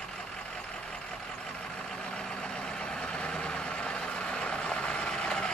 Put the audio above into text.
(no speech)